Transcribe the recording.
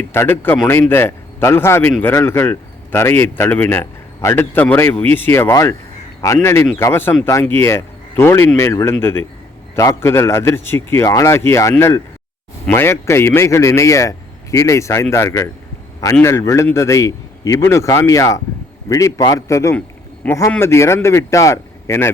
தடுக்க முனைந்த தல்ஹாவின் விரல்கள் தரையை தழுவின. அடுத்த முறை வீசிய வாள் அண்ணலின் கவசம் தாங்கிய தோளின் மேல் விழுந்தது. தாக்குதல் அதிர்ச்சிக்கு ஆளாகிய அண்ணல் மயக்க இமைகள் இணைய கீழே சாய்ந்தார்கள். அண்ணல் விழுந்ததை இப்னு காமியா விழி பார்த்ததும் முஹம்மது இறந்துவிட்டார் என